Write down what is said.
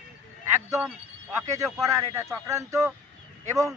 একদম অকেজো করার এটা চক্রান্ত। এবং